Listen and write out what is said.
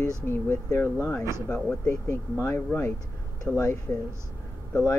Me with their lies about what they think my right to life is. The